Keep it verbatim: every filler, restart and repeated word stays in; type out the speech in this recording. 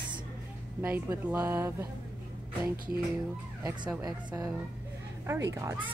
Made with love. Thank you. X O X O. I already got